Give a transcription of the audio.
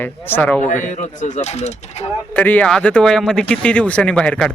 सराव वगैरे? रोजच आपलं. तरी आदत वयामध्ये किती दिवसांनी बाहेर काढता?